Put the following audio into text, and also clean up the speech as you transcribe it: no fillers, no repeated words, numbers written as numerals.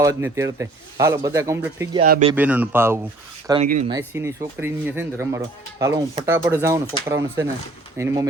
અમદાવાદને તેડતે. હાલો, બધા કમ્પ્લીટ થઈ ગયા. આ બે બહેનોને પાવવું, કારણ કે એની માસીની છોકરીની છે ને રમાડવા. હાલો, હું ફટાફટ જાઉં ને છોકરાઓને છે ને એની મમ્મી.